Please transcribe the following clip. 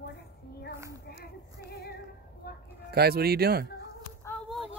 Guys, what are you doing?